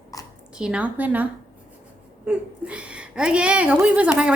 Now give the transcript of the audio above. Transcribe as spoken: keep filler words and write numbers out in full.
โอเคเนาะเพื่อนเนาะ โอเคขอบคุณที่เพื่อนสัมพันธ์กับ